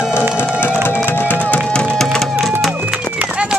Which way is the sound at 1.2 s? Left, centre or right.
Left.